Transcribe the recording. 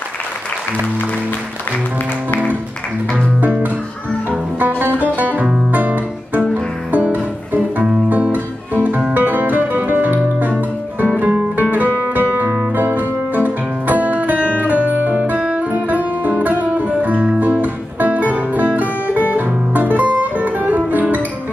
(no speech)